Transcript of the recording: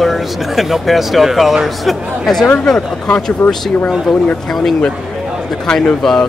No pastel colors. Has there ever been a controversy around voting or counting with the kind of